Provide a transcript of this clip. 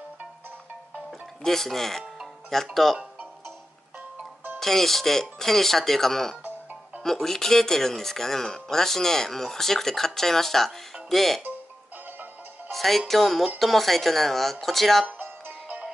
ですね。やっと、手にしたっていうかもう売り切れてるんですけどね、もう。私ね、もう欲しくて買っちゃいました。で、最も最強なのはこちら。